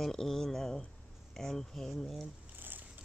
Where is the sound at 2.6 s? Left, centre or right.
Right.